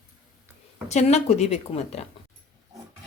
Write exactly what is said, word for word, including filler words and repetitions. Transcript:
ಚೆನ್ನಾಗಿ ಕುದಿಬೇಕು ಮಾತ್ರ.